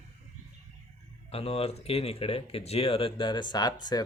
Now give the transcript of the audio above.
આનો અર્થ એ નીકળે કે જે અરજદારે 7 શેર.